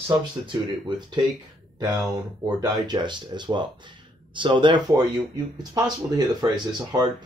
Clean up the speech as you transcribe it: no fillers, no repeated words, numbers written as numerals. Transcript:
Substitute it with take down or digest as well. So therefore, it's possible to hear the phrase, it's a hard